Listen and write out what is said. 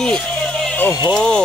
โอ้โห